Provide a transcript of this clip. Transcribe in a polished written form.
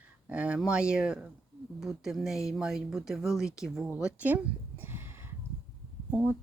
Має бути в неї мають бути великі волоті. От.